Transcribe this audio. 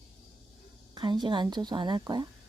간식 안 줘서 안 할 거야?